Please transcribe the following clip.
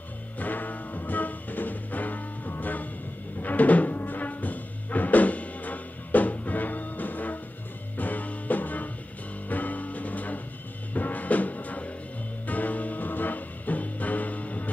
(no speech)